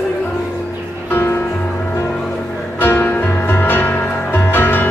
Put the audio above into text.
(no speech)